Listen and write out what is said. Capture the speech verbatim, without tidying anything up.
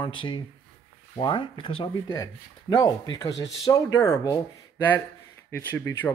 Warranty. Why? Because I'll be dead. No, because it's so durable that it should be trouble.